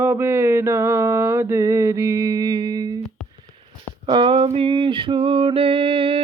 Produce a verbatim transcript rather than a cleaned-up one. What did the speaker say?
হবে না দেরি। আমি শুনে।